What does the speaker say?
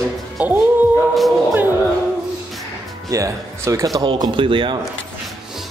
Oh! Yeah, so we cut the hole completely out.